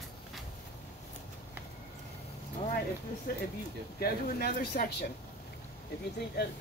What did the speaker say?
All right, if you go to another section, if you think that.